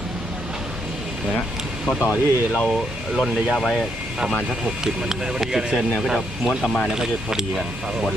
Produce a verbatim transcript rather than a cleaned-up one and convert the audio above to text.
นะฮะข้อต่อที่เราล่นระยะไว้ประมาณสักหกสิบหกสิบเซนเนี่ยก็จะม้วนกลับมาเนี่ยก็จะพอดีกันบน